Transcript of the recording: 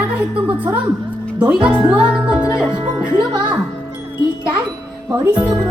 했던 것처럼 너희가 좋아하는 것들을 한번 그려봐. 일단 머릿속으로.